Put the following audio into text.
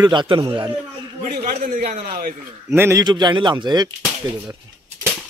Video टाकतो ना मग आम्ही. व्हिडिओ काढताना गाणं लावायचं. नाही नाही, युट्यूब चॅनल आमचं एक त्याच्यात.